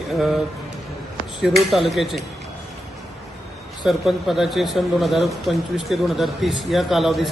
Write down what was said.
शिरूर तालुक्याचे सरपंच पदाचे सन 2025 ते 2030 या कालावधी.